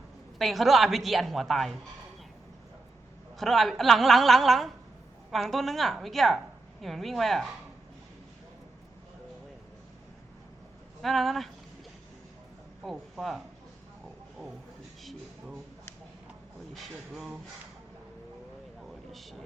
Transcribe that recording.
เต็งเขาโดน RPG อัดหัวตาย เขาโดน RPG หลังหลังหลังหลัง หลังตัวนึงอ่ะเมื่อกี้อะเห็นมันวิ่งไปอ่ะ นั่นน่ะนั่นน่ะโอ้ fuck โอ้โอ้ holy shit bro holy shit bro holy shit.